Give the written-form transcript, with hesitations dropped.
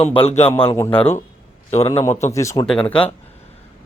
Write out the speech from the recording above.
బల్క్గా అమ్మాలనుకుంటున్నారు. ఎవరన్నా మొత్తం తీసుకుంటే కనుక.